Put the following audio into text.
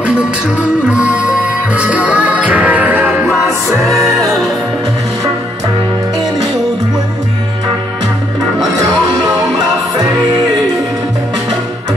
The truth. Still I can't help myself any old way. I don't know my fate.